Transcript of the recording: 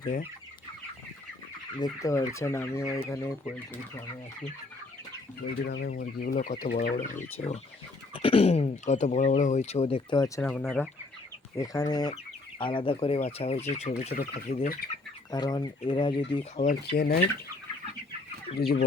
দেখতে পাচ্ছেন আমিও এখানে পোলট্রি ফার্মে আছি। পোলট্রি ফার্মে মুরগিগুলো কত বড় বড় হয়েছে, কত বড় বড় হয়েছে ও দেখতে পাচ্ছেন আপনারা। এখানে আলাদা করে বাছা হয়েছে ছোট ছোট পাখিদের, কারণ এরা যদি খাবার খেয়ে নেয়, যদি।